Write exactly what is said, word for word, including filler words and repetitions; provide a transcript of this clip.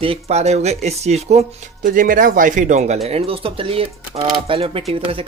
देख पा रहे होगे इस चीज़ को, तो ये मेरा वाईफाई डोंगल है। एंड दोस्तों अब चलिए पहले अपने टीवी तरह से।